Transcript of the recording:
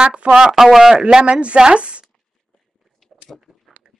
Back for our lemon zest.